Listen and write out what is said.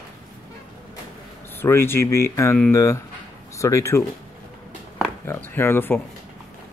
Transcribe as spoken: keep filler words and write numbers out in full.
three G B and thirty-two. Yeah, here the phone.